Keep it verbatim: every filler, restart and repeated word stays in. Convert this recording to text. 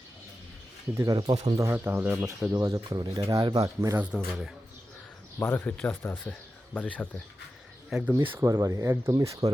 যদি কারো পছন্দ হয় তাহলে আমার সাথে যোগাযোগ করবেন। এটা রায়েরবাগ মেরাজনগরে, বারো ফিট রাস্তা আছে বাড়ির সাথে, একদম স্কোয়ার বাড়ি, একদম স্কোয়ার।